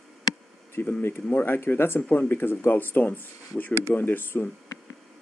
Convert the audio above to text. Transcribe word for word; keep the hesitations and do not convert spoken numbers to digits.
To even make it more accurate. That's important because of gallstones, which we're going there soon.